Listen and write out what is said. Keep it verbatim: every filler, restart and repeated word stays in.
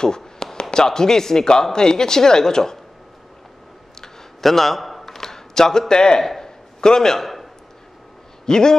이. 자, 두 개 있으니까 그냥 이게 칠이다 이거죠. 됐나요? 자, 그때 그러면 이등변.